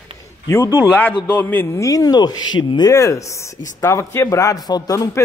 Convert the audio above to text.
E o do lado do menino chinês estava quebrado, faltando um pedaço.